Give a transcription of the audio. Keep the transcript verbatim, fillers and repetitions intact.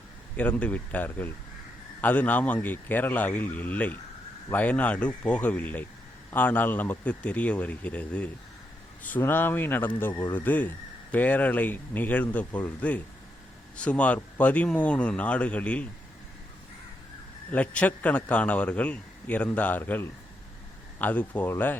இறந்து விட்டார்கள். அது நாம் அங்கே கேரளாவில் இல்லை, வயநாடு போகவில்லை, ஆனால் நமக்கு தெரிய வருகிறது. சுனாமி நடந்த பொழுது, பேரலை நிகழ்ந்த பொழுது சுமார் பதிமூணு நாடுகளில் லட்சக்கணக்கானவர்கள் இறந்தார்கள். அதுபோல.